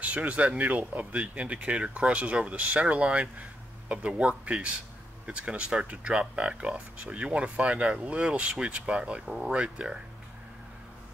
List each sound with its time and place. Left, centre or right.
0.0 s speech: right